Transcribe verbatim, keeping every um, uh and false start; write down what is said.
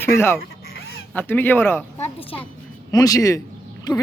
তুমি যাও। আর তুমি কি বড়? মুন্সি। টুপি।